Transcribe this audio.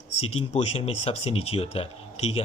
Sitting position में सबसे नीचे होता है, ठीक है।